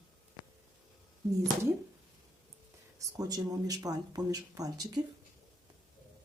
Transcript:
Ніздрі скочуємо поміж пальчиків.